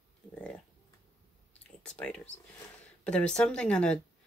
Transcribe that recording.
Yeah. I hate spiders. But there was something on a